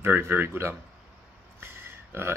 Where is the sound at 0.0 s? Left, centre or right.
Right.